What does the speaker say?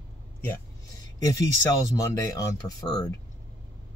Yeah. If he sells Monday on preferred,